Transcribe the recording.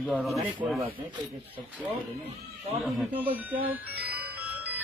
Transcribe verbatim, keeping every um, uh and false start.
नहीं, कोई बात नहीं, सब ठीक हो जाएगा।